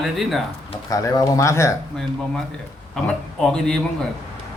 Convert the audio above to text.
เลยนี่น่ะ รับขาเลยว่าบ่มาแท้ แม่นบ่มาแท้ถ้ามันออกอีดีมันก็